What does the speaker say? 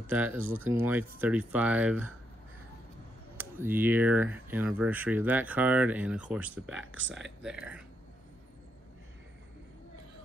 That is looking like 35 year anniversary of that card, and of course the back side there.